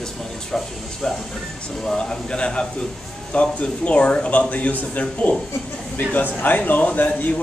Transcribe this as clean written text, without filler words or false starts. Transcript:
My instruction as well. So I'm gonna have to talk to the floor about the use of their pool because I know that you